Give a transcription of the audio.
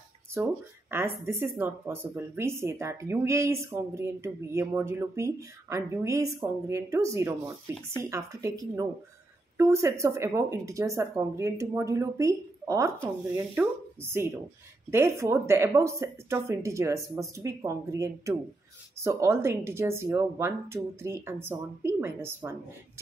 So as this is not possible, we say that UA is congruent to VA modulo P and UA is congruent to 0 mod P. See, after taking no, two sets of above integers are congruent to modulo P or congruent to 0. Therefore, the above set of integers must be congruent to. So all the integers here 1, 2, 3 and so on p minus 1.